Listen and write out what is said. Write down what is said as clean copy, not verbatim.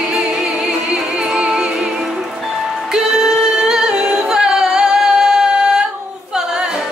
Que vão falando.